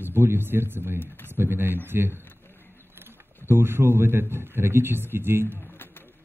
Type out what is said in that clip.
С болью в сердце мы вспоминаем тех, кто ушел в этот трагический день.